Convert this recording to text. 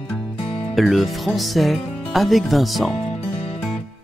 Le français avec Vincent.